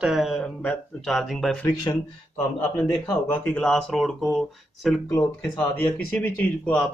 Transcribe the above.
है charging by friction. तो आपने देखा होगा कि ग्लास रोड को सिल्क क्लॉथ के साथ या किसी भी चीज को आप